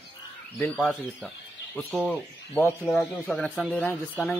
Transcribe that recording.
Bill pass है जिसका, उसको बॉक्स लगा के उसका कनेक्शन दे रहे हैं, जिसका नहीं।